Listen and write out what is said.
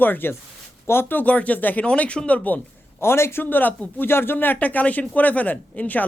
Gorgeous, কত gorgeous দেখেন, অনেক সুন্দর বোন, অনেক সুন্দর আপু। পূজার জন্য একটা কালেকশন করে ফেলেন ইনশাআল্লাহ।